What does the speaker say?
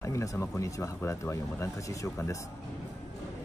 はい、皆様こんにちは。函館和洋モダン菓子召喚です。